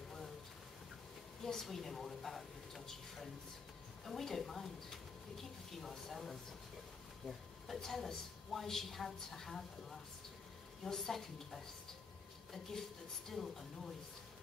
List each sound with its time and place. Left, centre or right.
1.4 s a woman's voice: centre
13.3 s speech: centre